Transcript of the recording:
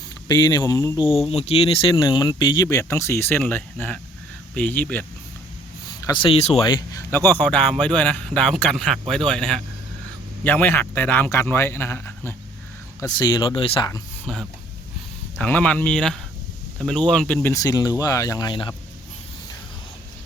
ปีนี่ผมดูเมื่อกี้นี่เส้นหนึ่งมันปี21ทั้งสี่เส้นเลยนะฮะ ปี21คัสซีสวย แล้วก็เขาดามไว้ด้วยนะ ดามกันหักไว้ด้วยนะฮะ ยังไม่หักแต่ดามกันไว้นะฮะนี่ คัสซีรถโดยสารนะครับ ถังน้ำมันมีนะ แต่ไม่รู้ว่ามันเป็นเบนซินหรือว่ายังไงนะครับ